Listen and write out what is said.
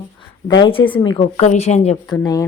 దయచేసి మీకు ఒక్క విషయం చెప్తున్నా.